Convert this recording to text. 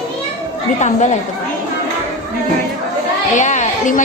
Ditambah lah itu, Pak. Ya, 5.